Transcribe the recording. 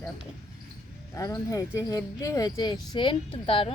দেখো দারুণ হয়েছে, হেভি হয়েছে, সেন্ট দারুণ।